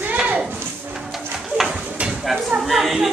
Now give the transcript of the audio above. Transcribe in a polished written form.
That's really